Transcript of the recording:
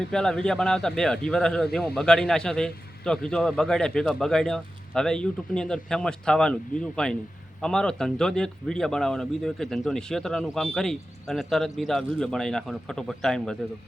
પહેલાં વિડીયો બનાવતા 2-2.5 વર્ષ જેવું બગાડી નાખ્યા છે, તો કીધું હવે બગાડ્યા ભેગા બગાડ્યા, હવે યુટ્યુબની અંદર ફેમસ થવાનું જ, બીજું કાંઈ નહીં. અમારો ધંધો જ એક વિડીયો બનાવવાનો, બીજો એક ધંધોની ક્ષેત્રનું કામ કરી અને તરત બીજા વિડીયો બનાવી નાખવાનો, ફટોફટ ટાઈમ વધે તો.